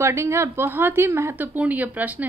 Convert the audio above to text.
Wording है और बहुत ही महत्वपूर्ण ये प्रश्न।